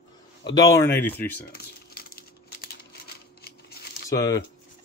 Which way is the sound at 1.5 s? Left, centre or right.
Left.